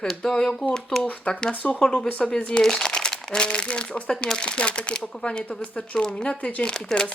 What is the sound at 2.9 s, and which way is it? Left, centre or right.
Crumpling, centre.